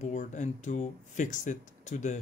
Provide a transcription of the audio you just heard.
board and to fix it to the